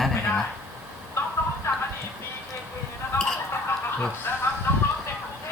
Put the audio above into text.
เนี่ยเห็นไหม ดู